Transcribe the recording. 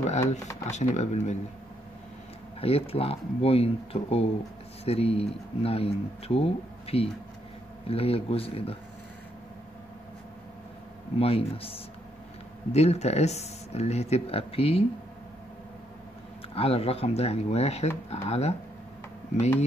ب1000 عشان يبقى بالملي، هيطلع 0.0392 P اللي هي الجزء ده، minus delta S اللي هتبقى P على الرقم ده، يعني 1 على 100.